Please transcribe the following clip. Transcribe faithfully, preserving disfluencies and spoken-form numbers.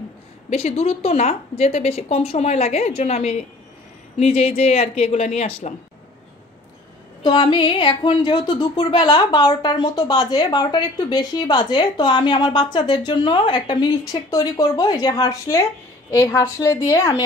বেশি দূরত্ব না, যেতে বেশি কম সময় লাগে, এর জন্য আমি নিজেই যেয়ে আর কি এগুলো নিয়ে আসলাম। তো আমি এখন যেহেতু দুপুরবেলা বারোটার মতো বাজে, বারোটার একটু বেশি বাজে, তো আমি আমার বাচ্চাদের জন্য একটা মিল্কশেক তৈরি করব। এই যে হার্সলে, এই হার্সলে দিয়ে আমি।